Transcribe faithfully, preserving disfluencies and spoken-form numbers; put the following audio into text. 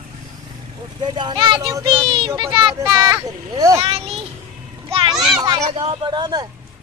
उठ के जाने राजू भी बताता गानी गाना। मारेगा बड़ा मैं।